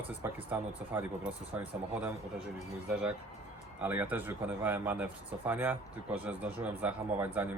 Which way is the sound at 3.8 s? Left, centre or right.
Centre.